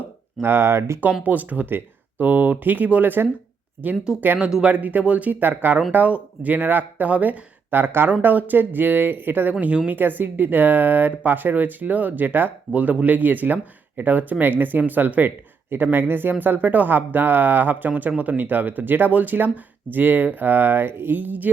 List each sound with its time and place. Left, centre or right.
0.4 s speech: right
1.2 s speech: right
4.4 s speech: centre
4.6 s speech: right
5.3 s speech: right
9.9 s speech: right
12.7 s speech: right